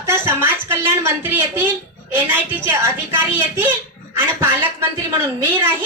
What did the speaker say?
तर समाज कल्याण मंत्री येतील, NIT चे अधिकारी येतील आणि पालकमंत्री म्हणून मी राहील.